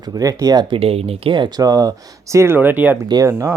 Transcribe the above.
TRP டே இன்றைக்கி. ஆக்சுவலாக சீரியலோட TRP டேன்னா.